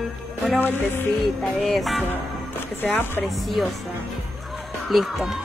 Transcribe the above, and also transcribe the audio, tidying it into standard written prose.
Una vueltecita, eso. Que sea preciosa. Listo.